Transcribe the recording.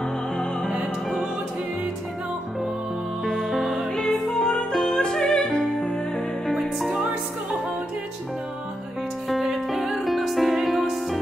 And put it in our hearts. Ricordaci. When stars go out each night, l'eterno stelo.